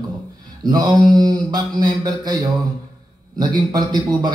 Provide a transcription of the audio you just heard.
Noong BAC member kayo, naging parte po ba